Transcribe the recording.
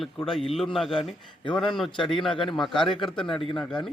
కూడా ఇల్లున్నా కానీ ఎవరన్నా వచ్చి అడిగినా కానీ మా కార్యకర్తని అడిగినా కానీ.